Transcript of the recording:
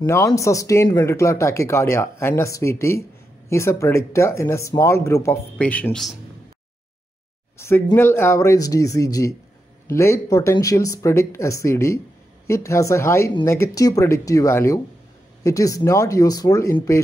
Non-sustained ventricular tachycardia, NSVT, is a predictor in a small group of patients. Signal averaged ECG. Late potentials predict SCD. It has a high negative predictive value. It is not useful in patients.